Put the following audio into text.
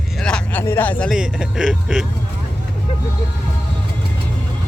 อันนี้ได้สลี